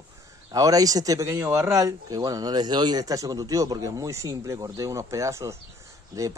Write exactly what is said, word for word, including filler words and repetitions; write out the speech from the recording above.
Ahora hice este pequeño barral, que bueno, no les doy el estadio constructivo porque es muy simple, corté unos pedazos de